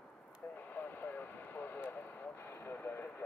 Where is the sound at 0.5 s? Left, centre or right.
Left.